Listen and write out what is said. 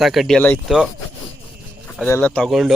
ಕಡ್ಡಿ ಎಲ್ಲ ಇತ್ತು, ಅದೆಲ್ಲ ತಗೊಂಡು.